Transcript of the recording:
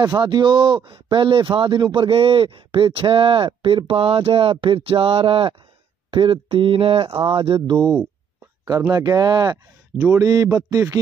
साथियों, पहले 7 दिन ऊपर गए, फिर 6, फिर 5 है, फिर 4 है, फिर 3 है, आज 2। करना क्या है, जोड़ी 32 की।